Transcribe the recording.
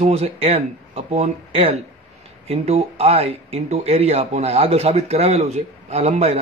શું હશે? N upon L into I into area upon I. આગળ સાબિત કરાવેલું છે. આ લંબાઈ.